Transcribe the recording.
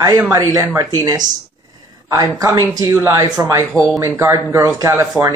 I am Marilen Martinez. I'm coming to you live from my home in Garden Grove, California.